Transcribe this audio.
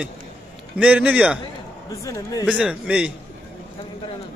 Nêr nivîya? Bizine, mey. Bizine, mey.